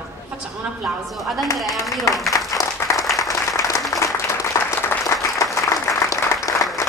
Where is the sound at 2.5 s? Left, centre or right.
Left.